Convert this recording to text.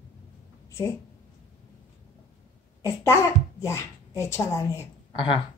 ¿Sí? Está ya hecha la nieve. Ajá.